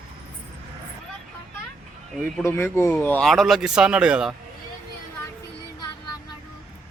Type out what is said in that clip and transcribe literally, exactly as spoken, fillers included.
ఇప్పుడు మీకు ఆడోళ్ళకి ఇస్తా అన్నాడు కదా. సిలిండర్లు అన్నాడు.